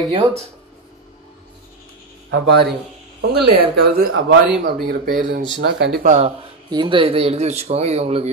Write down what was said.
அபாரிம். உங்களில் யாருக்காவது அபாரிம் அப்படிங்கிற பெயர் இருந்துச்சுன்னா கண்டிப்பாக இந்த இதை எழுதி வச்சுக்கோங்க. இது உங்களுக்கு.